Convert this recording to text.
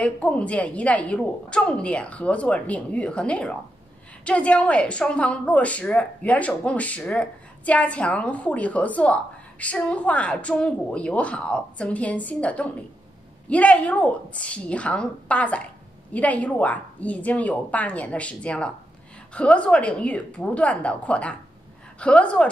共建“一带一路”重点合作领域和内容。这将为双方落实元首共识、加强互利合作、深化中古友好增添新的动力。“一带一路”启航8载，“一带一路”啊，已经有8年的时间了，合作领域不断的扩大，合作。